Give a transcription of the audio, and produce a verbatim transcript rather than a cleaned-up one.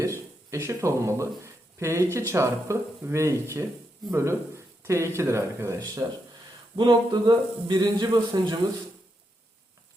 Eşit olmalı P iki çarpı V iki bölü T iki'dir arkadaşlar. Bu noktada birinci basıncımız.